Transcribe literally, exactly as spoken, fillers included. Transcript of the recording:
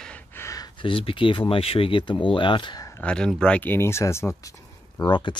So just be careful, make sure you get them all out. I didn't break any, so it's not rocket.